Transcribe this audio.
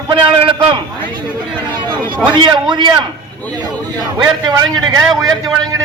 விற்பனையாளர்களுக்கும் புதிய ஊதியம் உயர்த்தி வழங்கிடுக, உயர்த்தி வழங்கிடுக.